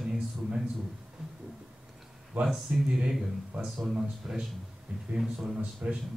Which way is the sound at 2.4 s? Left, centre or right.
Right.